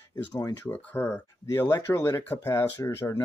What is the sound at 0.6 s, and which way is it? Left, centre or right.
Speech, left.